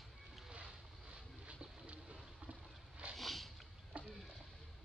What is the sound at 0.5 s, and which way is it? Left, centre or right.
Boat, centre.